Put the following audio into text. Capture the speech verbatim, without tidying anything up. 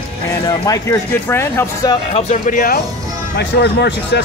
And uh, Mike here is a good friend, helps us out, helps everybody out. Mike Store is more successful.